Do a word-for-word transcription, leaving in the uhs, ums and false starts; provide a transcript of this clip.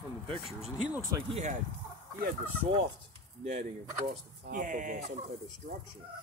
From the pictures, and he looks like he had he had the soft netting across the top of uh, Yeah. some type of structure.